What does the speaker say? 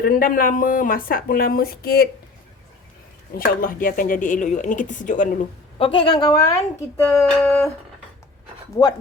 Rendam lama, masak pun lama sikit. InsyaAllah dia akan jadi elok juga. Ini kita sejukkan dulu. Okey kawan-kawan, kita buat.